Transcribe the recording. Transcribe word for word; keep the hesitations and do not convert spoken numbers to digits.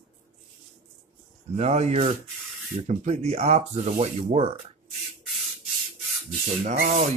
Now you're, you're completely opposite of what you were. And so now